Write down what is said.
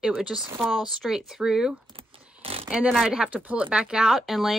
It would just fall straight through. And then I'd have to pull it back out and lay